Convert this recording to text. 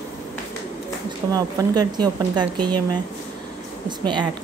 इसको मैं ओपन करती हूँ। ओपन करके ये मैं इसमें ऐड।